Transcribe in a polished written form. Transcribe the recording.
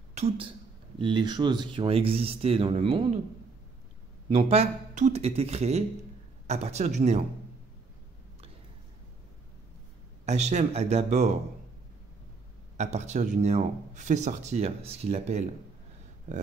Toutes les choses qui ont existé dans le monde n'ont pas toutes été créées à partir du néant. Hachem a d'abord, à partir du néant, fait sortir ce qu'il appelle